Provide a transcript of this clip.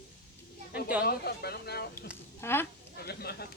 อันจอง ฮะ